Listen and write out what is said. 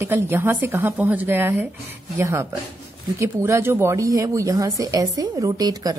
यहां से कहां पहुंच गया है, यहां पर, क्योंकि पूरा जो बॉडी है वो यहां से ऐसे रोटेट कर।